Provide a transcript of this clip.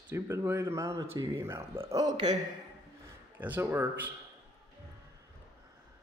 Stupid way to mount a TV mount, but okay. Guess it works.